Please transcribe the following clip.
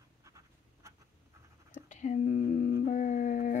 September.